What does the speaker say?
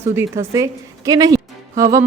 સુધી થશે કે નહીં? હવામાન.